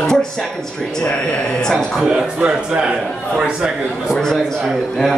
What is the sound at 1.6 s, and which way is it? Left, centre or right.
Speech, centre.